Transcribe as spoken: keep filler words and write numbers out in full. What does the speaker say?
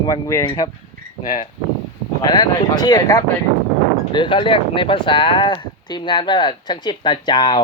วังเวงครับนะฮะ อันนั้นคุณชีพครับ หรือเขาเรียกในภาษาทีมงานว่าช่างชีพตาจาว